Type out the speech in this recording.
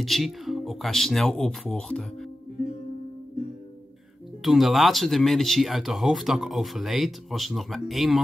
Medici elkaar snel opvolgden. Toen de laatste de Medici uit de hoofdtak overleed, was er nog maar één man.